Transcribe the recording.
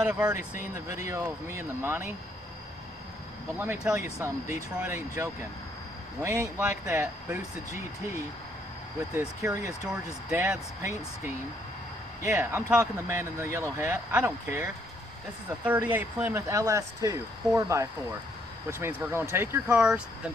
I've already seen the video of me and the money, but let me tell you something, Detroit ain't joking. We ain't like that Boosted GT with his Curious George's dad's paint scheme. Yeah, I'm talking the man in the yellow hat. I don't care. This is a 38 Plymouth LS2 4x4, which means we're going to take your cars, then